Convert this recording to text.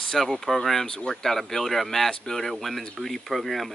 Several programs, worked out a builder, a mass builder, women's booty program,